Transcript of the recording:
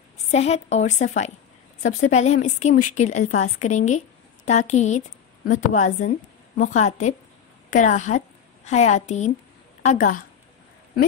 सेहत और सफाई। सबसे पहले हम इसके मुश्किल अल्फाज करेंगे। ताकीद, मुतवाज़न, मुखातिब, कराहत, हयातीन, आगाह।